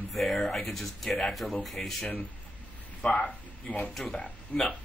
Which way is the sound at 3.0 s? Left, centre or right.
Left.